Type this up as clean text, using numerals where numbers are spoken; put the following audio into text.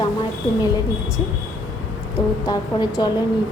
জামা একটু মেলে দিচ্ছি। তো তারপরে চলো।